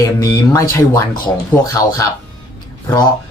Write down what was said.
มนี้ไม่ใช่วันของพวกเขาครับ เพราะ